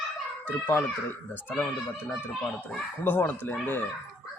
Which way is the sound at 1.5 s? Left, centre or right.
Centre.